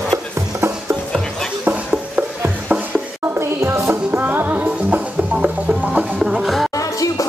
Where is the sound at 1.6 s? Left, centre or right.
Centre.